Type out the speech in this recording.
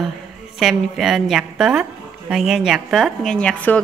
Xem nhạc Tết, rồi nghe nhạc Tết, nghe nhạc xuân.